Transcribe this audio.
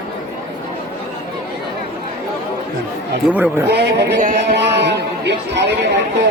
બરોબર. કોઈ ભગવાન એક થાળીને.